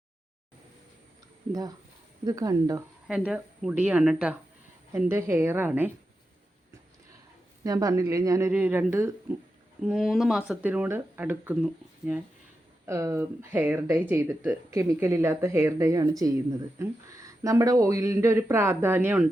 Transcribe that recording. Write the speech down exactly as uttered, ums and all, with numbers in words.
എന്താ ഇത് കണ്ടോ, എന്റെ മുടിയാണ് കേട്ടോ, എന്റെ ഹെയറാണേ. ഞാൻ പറഞ്ഞില്ലേ, ഞാനൊരു രണ്ട് മൂന്ന് മാസത്തിനോട് അടുക്കുന്നു ഞാൻ ഹെയർ ഡൈ ചെയ്തിട്ട്. കെമിക്കലില്ലാത്ത ഹെയർ ഡൈ ആണ് ചെയ്യുന്നത്. നമ്മുടെ ഓയിലിന്റെ ഒരു പ്രാധാന്യം.